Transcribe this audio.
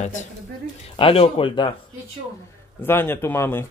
Алло, Коль, да. Печену. Занят у мамы.